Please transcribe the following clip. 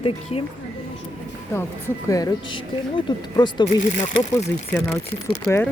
Такі. Так, цукерочки. Ну, тут просто вигідна пропозиція на оці цукерки.